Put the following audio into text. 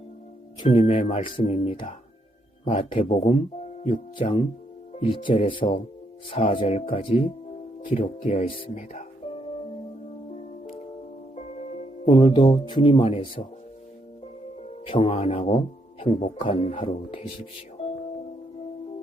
주님의 말씀입니다. 마태복음 6장 1절에서 4절까지 기록되어 있습니다. 오늘도 주님 안에서 평안하고 행복한 하루 되십시오.